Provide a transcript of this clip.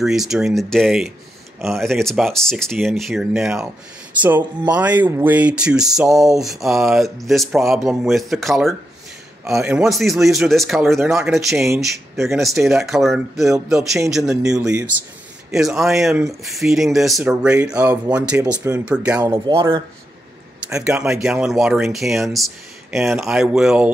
Degrees during the day. I think it's about 60 in here now. So my way to solve this problem with the color, and once these leaves are this color, they're not going to change. They're going to stay that color, and they'll change in the new leaves, is I am feeding this at a rate of 1 tablespoon per gallon of water. I've got my gallon watering cans, and I will